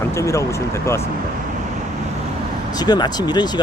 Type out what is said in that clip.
장점이라고 보시면 될 것 같습니다. 지금 아침 이른 시간.